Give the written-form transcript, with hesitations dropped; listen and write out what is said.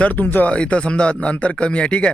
तर तुमचं इथं समजा अंतर कमी आहे, ठीक आहे.